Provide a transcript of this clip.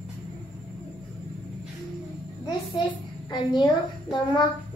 This is a new normal.